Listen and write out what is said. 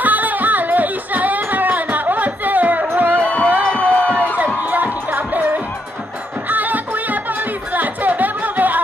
Ale, ale, Isha e Varana, ote, woy, woy, woy, Jackie ki ka plere. Ale kouye polis la, chebe move.